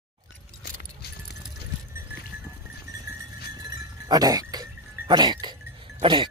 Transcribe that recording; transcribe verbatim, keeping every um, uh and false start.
Attack, attack, attack.